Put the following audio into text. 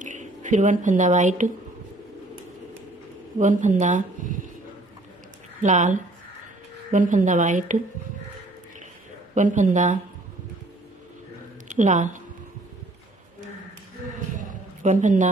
फिर 1 फंदा वाइट, 1 फंदा लाल, 1 फंदा वाइट, 1 फंदा लाल, 1 फंदा।